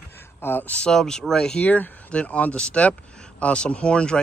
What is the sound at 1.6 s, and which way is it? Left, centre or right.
Speech, left.